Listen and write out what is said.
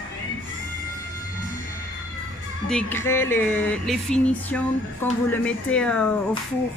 Degrés les finitions quand vous le mettez au four.